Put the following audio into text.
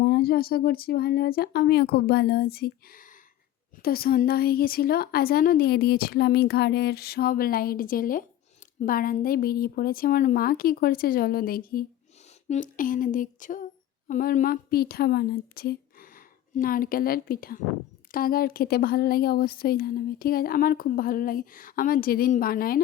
কেমন আছো? আশা করছি ভালো আছো। আমিও খুব ভালো আছি। তো সন্ধ্যা হয়ে গেছিলো, আজানও দিয়ে দিয়েছিলো। আমি ঘরের সব লাইট জ্বেলে বারান্দায় বেরিয়ে পড়েছি। আমার মা কী করছে চলো দেখি। এখানে দেখছো আমার মা পিঠা বানাচ্ছে, নারকেলের পিঠা। কার কার খেতে ভালো লাগে অবশ্যই জানাবে, ঠিক আছে? আমার খুব ভালো লাগে। আমার যেদিন বানায় না।